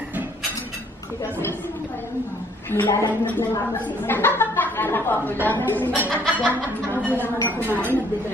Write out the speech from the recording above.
Nilalagnat na nga ako sa isa. Akala ko ako lang. Hindi naman ako kumain.